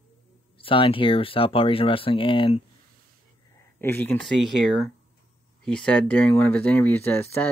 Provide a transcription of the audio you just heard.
Signed here with Southpaw Regional Wrestling, and if you can see here, he said during one of his interviews that